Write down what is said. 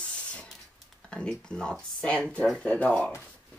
And it's not centered at all.